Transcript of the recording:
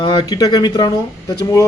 कीटक आहे मित्रांनो, त्याच्यामुळं.